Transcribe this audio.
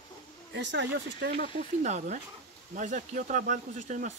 Esse aí é o sistema confinado, né? Mas aqui eu trabalho com o sistema